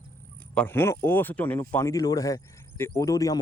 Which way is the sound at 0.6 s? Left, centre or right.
Centre.